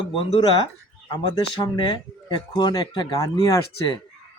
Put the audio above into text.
বন্ধুরা, আমাদের সামনে এখন একটা গান নিয়ে আসছে।